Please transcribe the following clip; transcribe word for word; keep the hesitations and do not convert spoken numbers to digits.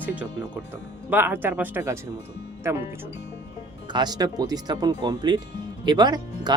যত্ন করতে হবে, বা আর চার পাঁচটা গাছের মতো তেমন কিছু না। গাছটা প্রতিস্থাপন কমপ্লিট। এবার গাছ।